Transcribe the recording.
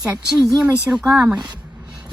Чиїмись руками.